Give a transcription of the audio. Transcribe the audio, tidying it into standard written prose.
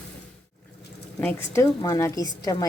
Next మనకి ఇష్టమైన.